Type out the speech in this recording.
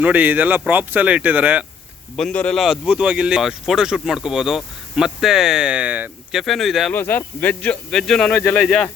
ನೋಡಿ, ಇದೆಲ್ಲ ಪ್ರಾಪ್ಸ್ ಎಲ್ಲ ಇಟ್ಟಿದ್ದಾರೆ. ಬಂದವರೆಲ್ಲ ಅದ್ಭುತವಾಗಿ ಇಲ್ಲಿ ಫೋಟೋ ಶೂಟ್ ಮಾಡ್ಕೋಬೋದು. ಮತ್ತೆ ಕೆಫೆನೂ ಇದೆ ಅಲ್ವಾ sir? Veg non veg ಎಲ್ಲ ಇದೆಯಾ?